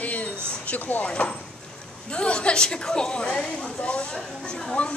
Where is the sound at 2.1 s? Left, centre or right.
Left.